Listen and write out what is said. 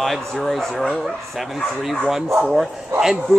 500-7314 and Boom.